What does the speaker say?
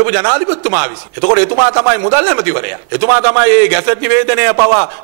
ජනාධිපතිතුමා විසින්. එතකොට එතුමා තමයි මුදල් ඇමතිවරයා. එතුමා තමයි මේ ගැසට් නිවේදනය පවා.